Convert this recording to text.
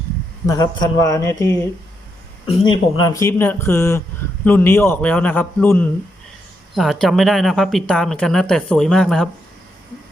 นะครับธันวาเนี่ยที่ นี่ผมทำคลิปเนี่ยคือรุ่นนี้ออกแล้วนะครับ รุ่น จำไม่ได้นะพระปิดตาเหมือนกันนะแต่สวยมากนะครับ